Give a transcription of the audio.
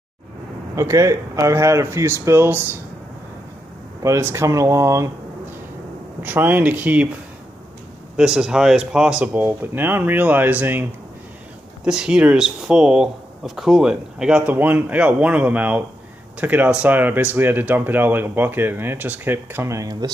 Okay, I've had a few spills, but it's coming along. I'm trying to keep this as high as possible, but now I'm realizing this heater is full of coolant. I got one of them out, took it outside, and I basically had to dump it out like a bucket, and it just kept coming. And this